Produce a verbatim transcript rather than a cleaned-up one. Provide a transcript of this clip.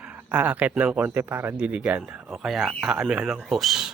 Aakyat ng konti para diligan o kaya aanuhan ng hose.